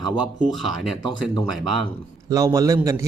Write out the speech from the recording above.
ครับว่าผู้ขายเนี่ยต้องเซ็นตรงไหนบ้าง เรามาเริ่มกันที่